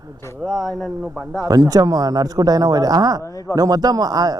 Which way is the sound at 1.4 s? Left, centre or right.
Right.